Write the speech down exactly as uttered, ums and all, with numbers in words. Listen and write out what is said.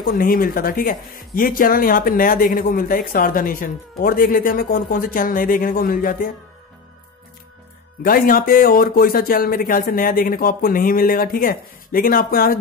को नहीं मिलता था, ठीक है। ये चैनल यहाँ पे नया देखने को मिलता है एक शारदा नेशन। और देख लेते हैं हमें कौन कौन से चैनल नए देखने को मिल जाते हैं। गाइज यहाँ पे और कोई सा चैनल मेरे ख्याल से नया देखने को आपको नहीं मिलेगा, ठीक है। लेकिन आपको यहाँ पे।